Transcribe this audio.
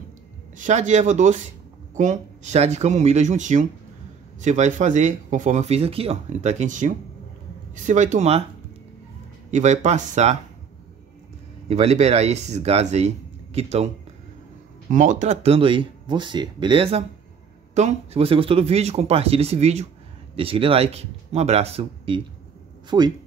Chá de erva doce com chá de camomila juntinho. Você vai fazer conforme eu fiz aqui, ó. Ele tá quentinho. Você vai tomar e vai passar e vai liberar aí esses gases aí que estão maltratando aí você, beleza? Então, se você gostou do vídeo, compartilhe esse vídeo, deixe aquele like, um abraço e fui!